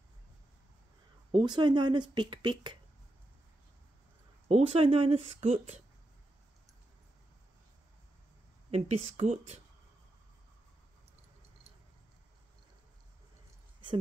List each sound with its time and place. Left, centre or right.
1.3 s speech: centre
4.5 s speech: right
8.6 s speech: right